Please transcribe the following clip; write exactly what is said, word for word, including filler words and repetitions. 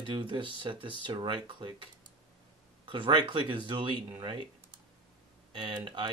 Do this, set this to right click, 'cause right click is deleting, right? And I